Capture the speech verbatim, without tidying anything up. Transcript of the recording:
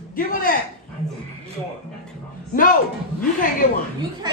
Give her that. No, you can't get one. You can't.